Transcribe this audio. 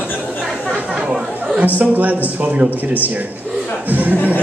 Oh, I'm so glad this 12-year-old kid is here.